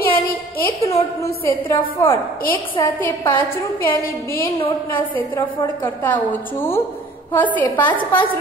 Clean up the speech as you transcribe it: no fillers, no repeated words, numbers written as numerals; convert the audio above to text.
રૂપિયાની એક નોટનું ક્ષેત્રફળ એક સાથે 5 રૂપિયાની બે નોટના ક્ષેત્રફળ કરતાં ઓછું હશે. 5 5.